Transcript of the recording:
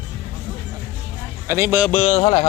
อันนี้เบอร์เท่าไหร่ครับ